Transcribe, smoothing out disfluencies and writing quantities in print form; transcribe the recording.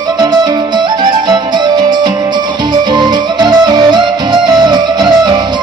(no speech)